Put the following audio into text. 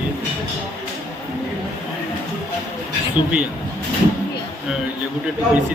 সুফিয়া। হ্যাঁ, লেবুটা একটু বেশি।